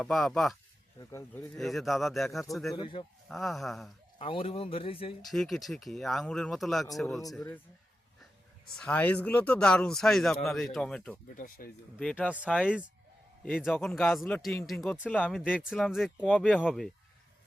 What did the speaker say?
বাহ বাহ, এই যে দাদা দেখাচ্ছে দেখুন। আহা, আঙুরের মতন ধরে রয়েছে। ঠিকই ঠিকই আঙুরের মতো লাগছে বলছে। সাইজগুলো তো দারুণ সাইজ আপনার এই tomato, better size. Better size. এই যখন গাছগুলো টিং টিং করছিল আমি দেখছিলাম যে কবে হবে।